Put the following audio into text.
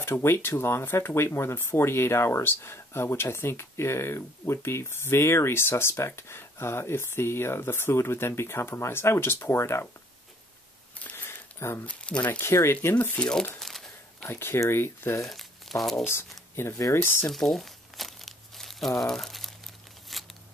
To wait too long, if I have to wait more than 48 hours, which I think would be very suspect if the fluid would then be compromised, I would just pour it out. When I carry it in the field, I carry the bottles in a very simple